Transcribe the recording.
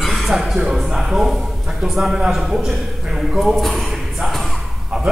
30 znakov, tak to znamená, že počet prvkov je 30 a